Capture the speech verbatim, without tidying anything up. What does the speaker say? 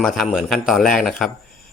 มาทำเหมือนขั้นตอนแรกนะครับ